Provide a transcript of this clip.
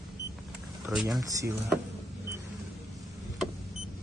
Проєм цілий.